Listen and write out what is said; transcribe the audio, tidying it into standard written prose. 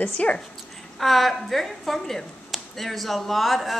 This year? Very informative. There's a lot